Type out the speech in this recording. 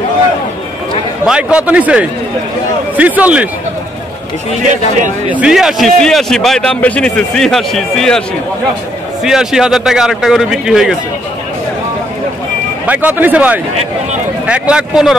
ভাই কত নিছে? 46, 86, 86। ভাই দাম বেশি নিছে, 86, 86, 86,000 টাকা আরেকটা গরু বিক্রি হয়ে গেছে। ভাই কত নিছে ভাই? 1,15,000।